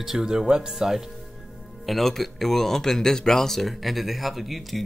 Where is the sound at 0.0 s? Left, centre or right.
Centre.